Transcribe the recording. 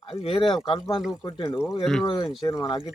అది వేరే కలుపు మందు కొట్టిండు, ఎర్ర చేను మన అగ్గి.